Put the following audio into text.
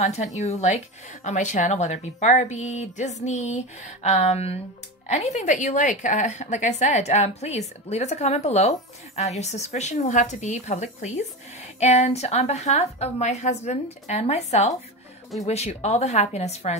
Content you like on my channel, whether it be Barbie, Disney, anything that you like. Like I said, please leave us a comment below. Your subscription will have to be public, please. And on behalf of my husband and myself, we wish you all the happiness, friends.